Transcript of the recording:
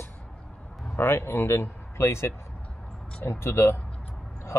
All right, and then place it into the hub.